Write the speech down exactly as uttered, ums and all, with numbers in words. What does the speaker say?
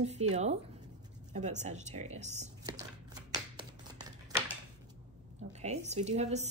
Feel about Sagittarius. Okay, so we do have this.